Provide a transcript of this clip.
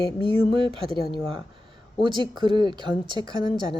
미움을 받으려니와 오직 그를 견책하는 자는.